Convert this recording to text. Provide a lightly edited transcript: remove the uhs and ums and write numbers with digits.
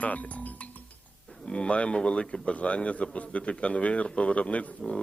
Ради. Маємо велике бажання запустити конвеєр по виробництву.